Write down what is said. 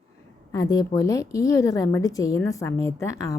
അതേപോലെ ഈ ഒരു റെമഡി ചെയ്യുന്ന സമയത്ത്.